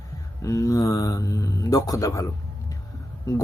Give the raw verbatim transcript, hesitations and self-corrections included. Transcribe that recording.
উম, দক্ষতা ভালো।